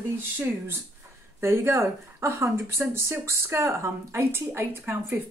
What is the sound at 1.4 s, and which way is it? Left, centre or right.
Speech, right.